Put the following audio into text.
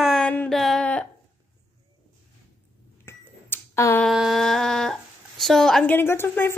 And so I'm getting rid of my